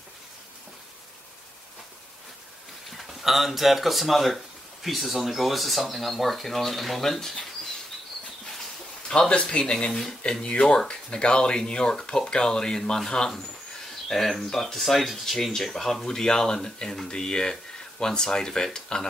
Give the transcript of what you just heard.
And I've got some other pieces on the go. This is something I'm working on at the moment. I had this painting in New York, in a gallery in New York, Pop Gallery in Manhattan. But I've decided to change it. I had Woody Allen in the one side of it, and